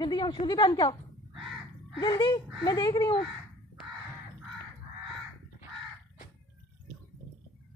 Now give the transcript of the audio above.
जल्दी आओ, शूली पहन के आओ जल्दी, मैं देख रही हूँ।